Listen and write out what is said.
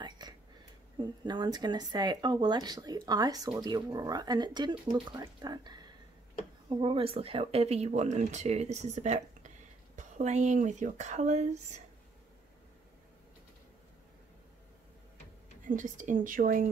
Like, no one's going to say, oh, well, actually, I saw the aurora and it didn't look like that. Auroras look however you want them to. This is about playing with your colors and just enjoying.